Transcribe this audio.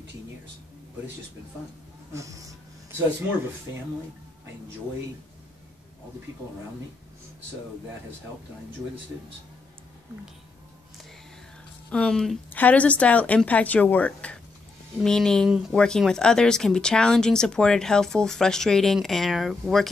18 years, but it's just been fun. So it's more of a family. I enjoy all the people around me, so that has helped, and I enjoy the students. Okay. How does the style impact your work? Meaning working with others can be challenging, supported, helpful, frustrating, and working.